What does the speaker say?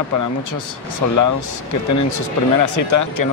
Para muchos soldados que tienen sus primeras citas, que no